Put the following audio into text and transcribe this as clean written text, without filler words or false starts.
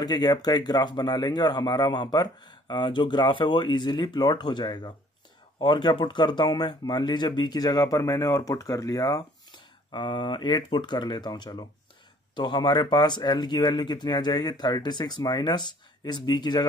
के गैप का एक ग्राफ बना लेंगे और हमारा वहाँ पर जो ग्राफ है वो इजीली प्लॉट हो जाएगा। और क्या पुट करता हूँ मैं, मान लीजिए b की जगह पर मैंने और पुट कर लिया 8 पुट कर लेता हूँ। चलो, तो हमारे पास L की वैल्यू कितनी आ जाएगी, 36 माइनस इस b की जगह।